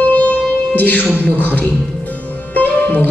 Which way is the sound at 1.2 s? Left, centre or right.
Left.